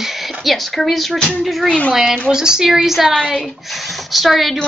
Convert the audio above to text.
Yes, Kirby's Return to Dreamland was a series that I started doing.